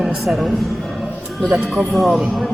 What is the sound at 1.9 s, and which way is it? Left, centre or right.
Speech, centre.